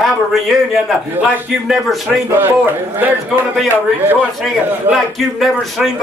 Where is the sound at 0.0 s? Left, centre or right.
Centre.